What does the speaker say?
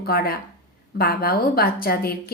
করা। বাবাও বাচ্চাদেরকে।